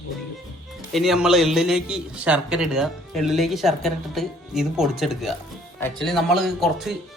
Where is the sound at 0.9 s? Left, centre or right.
Centre.